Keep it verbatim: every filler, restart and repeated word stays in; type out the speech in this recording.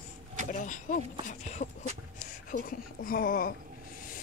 But, uh, oh my god. Oh, oh, oh, oh.